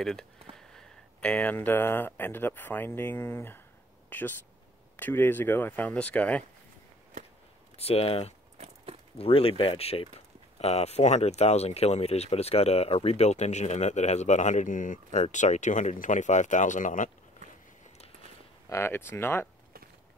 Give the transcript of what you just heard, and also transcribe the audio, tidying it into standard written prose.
And ended up finding, just 2 days ago, I found this guy. It's really bad shape. 400,000 kilometers, but it's got a rebuilt engine in it that has about 225,000 on it. It's not